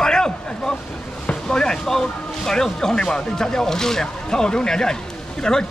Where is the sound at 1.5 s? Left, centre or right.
Centre.